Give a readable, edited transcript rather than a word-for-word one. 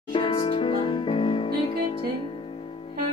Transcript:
Just like nicotine.